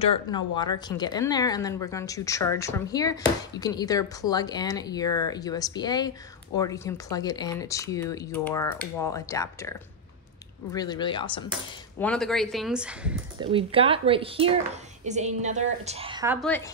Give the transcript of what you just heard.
Dirt, no water can get in there. And then we're going to charge from here. You can either plug in your USB-A or you can plug it into your wall adapter. Really, really awesome. One of the great things that we've got right here is another tablet.